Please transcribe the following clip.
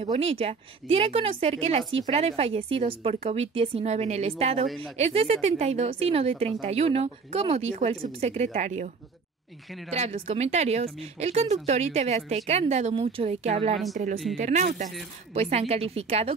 Bonilla diera a conocer que la cifra de fallecidos por COVID-19 en el estado es de 72 y no de 31, como dijo el subsecretario. Tras los comentarios, el conductor y TV Azteca han dado mucho de qué hablar entre los internautas, pues han calificado